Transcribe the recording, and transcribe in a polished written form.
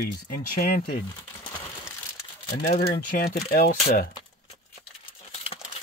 Enchanted. Another Enchanted Elsa.